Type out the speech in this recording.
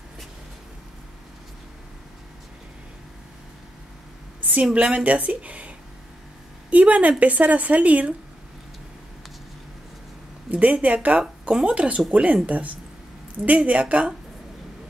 Simplemente así. Y van a empezar a salir desde acá como otras suculentas. Desde acá.